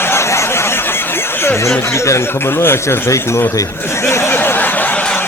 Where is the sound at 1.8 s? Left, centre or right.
Left.